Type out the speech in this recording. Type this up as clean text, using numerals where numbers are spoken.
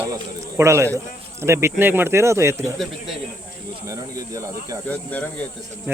ಕೊಡಲ್ಲ ಇದು. ಅಂದರೆ ಬಿತ್ತನೆಗೆ ಮಾಡ್ತೀರಾ ಅಥವಾ ಎತ್ತಿಗೆ? ಬಿತ್ತನೆಗೆ. ಇವತ್ತು ಮೆರವಣಿಗೆ ಇದೆಯಲ್ಲ, ಅದಕ್ಕೆ. ಇವತ್ತು ಮೆರವಣಿಗೆ ಐತೆ ಸರ್.